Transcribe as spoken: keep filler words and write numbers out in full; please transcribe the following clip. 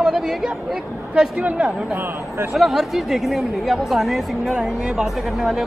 मतलब ये कि आप एक फेस्टिवल में आ रहे हो, हाँ, मतलब हर चीज़ देखने को मिलेगी आपको, गाने, सिंगर आएंगे, बातें करने वाले।